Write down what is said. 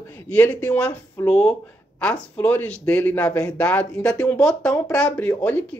E ele tem uma flor, as flores dele, na verdade, ainda tem um botão para abrir. Olha que